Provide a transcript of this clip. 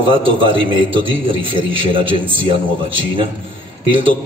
Provato vari metodi, riferisce l'agenzia Nuova Cina, il dottor.